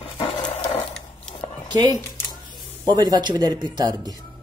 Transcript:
Ok? Poi ve li faccio vedere più tardi.